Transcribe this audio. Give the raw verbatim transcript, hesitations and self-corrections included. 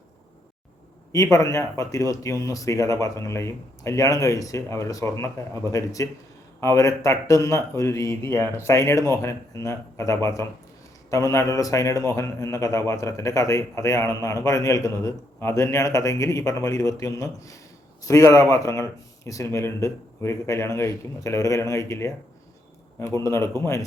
ഈ പറഞ്ഞ പത്തിരുപത്തിയൊന്ന് സ്ത്രീ കഥാപാത്രങ്ങളെയും കല്യാണം കഴിച്ച് അവരുടെ സ്വർണ്ണമൊക്കെ അപഹരിച്ച് അവരെ തട്ടുന്ന ഒരു രീതിയാണ് സൈനൈഡ് മോഹനൻ എന്ന കഥാപാത്രം, തമിഴ്നാട്ടിലുള്ള സൈനൈഡ് മോഹൻ എന്ന കഥാപാത്രത്തിന്റെ കഥ കഥയാണെന്നാണ് പറയുന്നത് കേൾക്കുന്നത്. അത് തന്നെയാണ് കഥയെങ്കിൽ ഈ പറഞ്ഞ പോലെ ഇരുപത്തിയൊന്ന് സ്ത്രീ കഥാപാത്രങ്ങൾ ഈ സിനിമയിലുണ്ട്. ഇവരൊക്കെ കല്യാണം കഴിക്കും, ചിലവർ കല്യാണം കഴിക്കില്ല, കൊണ്ടു നടക്കും. അതിന്.